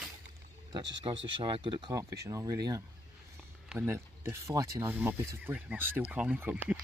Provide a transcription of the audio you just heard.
That just goes to show how good at carp fishing I really am. When they're fighting over my bit of bread and I still can't hook them.